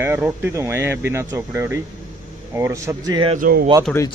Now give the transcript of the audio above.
रोटी तो वही है बिना चोपड़े उड़ी, और सब्जी है जो वह थोड़ी।